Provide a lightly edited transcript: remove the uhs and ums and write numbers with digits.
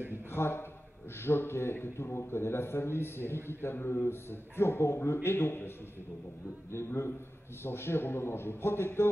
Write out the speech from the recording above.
Du crack jockey que tout le monde connaît. La famille, c'est Riquita Bleu, c'est Turban Bleu et donc la souche des Turbans Bleus, les Bleus qui sont chers au monde entier. Protector.